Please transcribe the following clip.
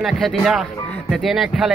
Tienes que tirar, te tienes que